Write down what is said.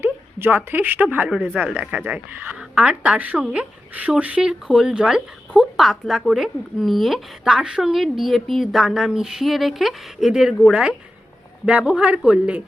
যথেষ্ট ভালো রেজাল্ট দেখা যায়। আর তার সঙ্গে সর্ষের খোল জল খুব পাতলা করে নিয়ে তার সঙ্গে ডিএপির দানা মিশিয়ে রেখে এদের গোড়ায় ব্যবহার করলে।